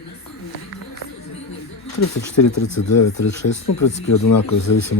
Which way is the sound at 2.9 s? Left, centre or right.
Left.